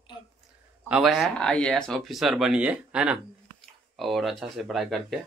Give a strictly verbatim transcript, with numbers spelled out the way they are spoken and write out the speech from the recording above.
हाँ, वह है आई A S officer बनिए, है ना, और अच्छा से पढ़ाई करके।